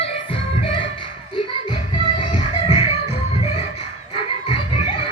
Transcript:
சூடு. இவன் நின்னாலே அதிருண்டா ஊரு. அட.